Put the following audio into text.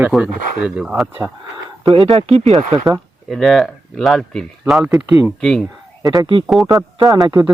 করবেন। স্প্রে দেবো। আচ্ছা, তো এটা কি পেঁয়াজ কাকা? এটা লাল তিল। লাল তীর কিং। কিং। এটা কি কৌটাটা নাকি?